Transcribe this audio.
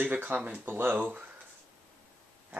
Leave a comment below.